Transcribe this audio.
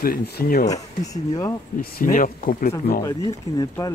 Il s'ignore. Il s'ignore. Il s'ignore complètement. Ça ne veut pas dire qu'il n'est pas.